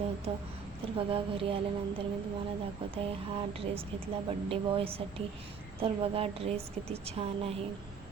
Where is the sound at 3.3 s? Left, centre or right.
Right.